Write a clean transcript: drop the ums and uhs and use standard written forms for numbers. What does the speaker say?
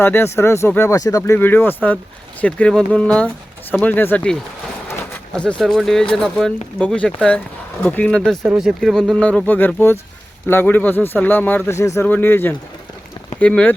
साध्या सरळ सोप्या भाषेत आपले व्हिडिओ असतात शेतकरी बंधूंना समजण्यासाठी. असं सर्व नियोजन आपण बघू शकताय. बुकिंगनंतर सर्व शेतकरी बंधूंना रोपं घरपोच, लागवडीपासून सल्ला, मार्गदर्शन, सर्व नियोजन हे मिळत.